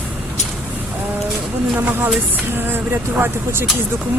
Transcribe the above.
Вони намагались врятувати хоч якісь документи.